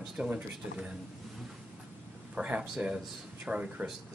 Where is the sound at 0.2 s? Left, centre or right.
Centre.